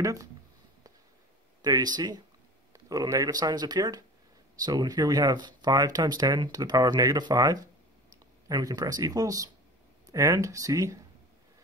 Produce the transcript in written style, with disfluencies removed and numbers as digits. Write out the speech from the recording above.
There you see, the little negative sign has appeared. So here we have 5 times 10 to the power of negative 5, and we can press equals, and see,